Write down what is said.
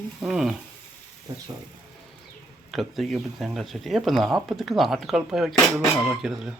ம். That's all. கத்திரிக்காய் தேங்காய் சட்னி. இப்போ இந்த ஆப்பத்துக்கு இந்த ஆட்டுக்கால் பாய் வைக்கிறது, நல்லா வைக்கிறது.